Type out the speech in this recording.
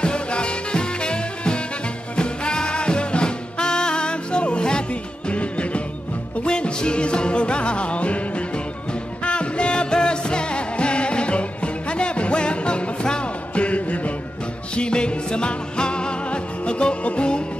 I'm so happy when she's around. I'm never sad. I never wear a frown. She makes my heart go boom.